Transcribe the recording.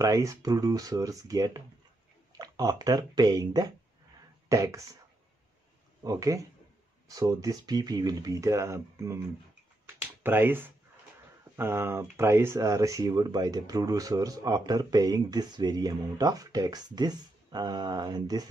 Price producers get after paying the tax. Okay, so this PP will be the price received by the producers after paying this very amount of tax. This and this.